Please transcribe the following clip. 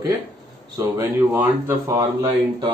Okay, so when you want the formula in terms